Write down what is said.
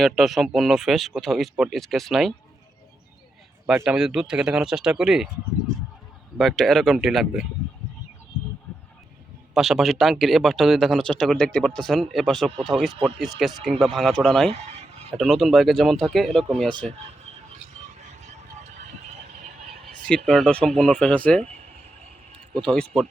এটা সম্পূর্ণ ফ্রেশ, কোথাও স্পট স্ক্র্যাচ নাই। বাইকটা আমি যদি দূর থেকে দেখানোর চেষ্টা করি, বাইকটা এরকমটি লাগবে। পাশাপাশি টাঙ্কির এ পাশটা যদি দেখানোর চেষ্টা করি, দেখতে পারতেছেন এ পাশে কোথাও স্পট স্ক্র্যাচ কিংবা ভাঙাচোরা নাই। একটা নতুন বাইকে যেমন থাকে এরকমই আছে। সিট প্যানেলটা সম্পূর্ণ ফ্রেশ আছে, কোথাও স্পট।